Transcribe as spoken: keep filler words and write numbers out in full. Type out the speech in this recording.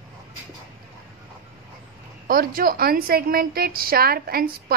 और जो unsegmented sharp and.